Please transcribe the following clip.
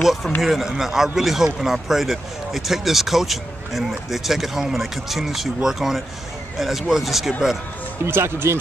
Up from here, and I really hope and I pray that they take this coaching and they take it home and they continuously work on it, and as well as just get better. Have you talked to James